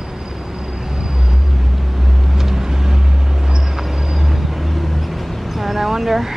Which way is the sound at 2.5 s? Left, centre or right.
Centre.